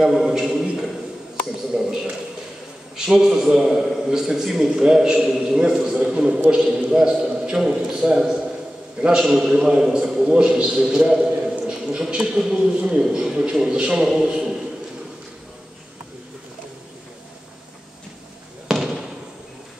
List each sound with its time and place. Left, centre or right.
0.0 s a man's voice: centre
1.7 s a man's voice: centre
3.1 s a man's voice: centre
9.3 s a man's voice: centre
12.4 s a man's voice: centre
18.7 s basketball bounce: centre